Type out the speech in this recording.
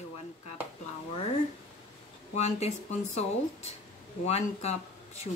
1 cup flour, 1 teaspoon salt, 1 cup sugar.